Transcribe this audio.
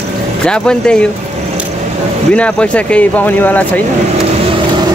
जहाँ पनि त्यही हो, बिना पैसा केही पाउनेवाला छैन।